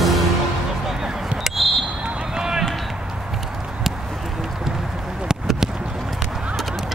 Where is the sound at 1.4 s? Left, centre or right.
Centre.